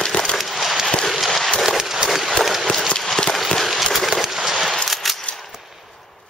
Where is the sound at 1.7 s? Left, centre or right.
Centre.